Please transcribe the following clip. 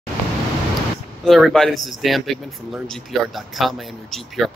Hello everybody, this is Dan Bigman from LearnGPR.com. I am your GPR